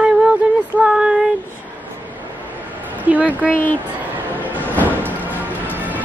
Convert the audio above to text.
Wilderness Lodge. You were great.